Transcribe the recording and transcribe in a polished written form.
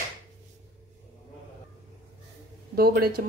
2 बड़े चम्मच।